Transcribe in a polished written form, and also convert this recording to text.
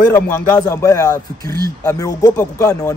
Kawira Mwangaza ambaye afikirii, ameogopa kukaa na.